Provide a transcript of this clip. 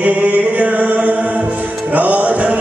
Radha.